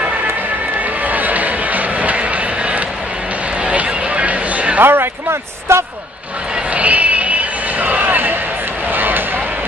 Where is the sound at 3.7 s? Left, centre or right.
Right.